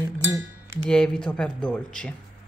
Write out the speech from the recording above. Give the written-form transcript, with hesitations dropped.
di lievito per dolci.